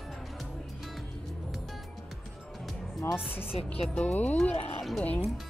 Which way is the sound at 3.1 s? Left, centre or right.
Left.